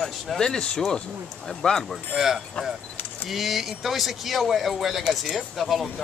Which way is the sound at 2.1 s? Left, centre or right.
Centre.